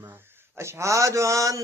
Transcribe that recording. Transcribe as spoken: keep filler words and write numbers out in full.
أشهد أن.